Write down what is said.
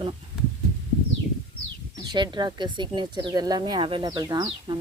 ஷெட்ராக்கு, signature இது எல்லாமே available தான். நம்ம.